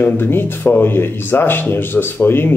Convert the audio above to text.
dni twoje i zaśniesz ze swoimi.